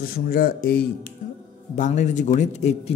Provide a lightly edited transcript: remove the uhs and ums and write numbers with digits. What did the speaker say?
এই বাংলা, ইংরেজি, গণিত এই তিন।